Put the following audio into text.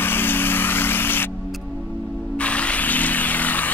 (no speech)